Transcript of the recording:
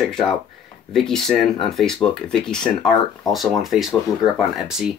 Check her out. Vicky Sin on Facebook. Vicky Sin Art also on Facebook. Look her up on Etsy.